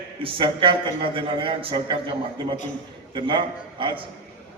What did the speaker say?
ही सरकार त्यांना देणार आहे आणि सरकारच्या माध्यमातून त्यांना आज.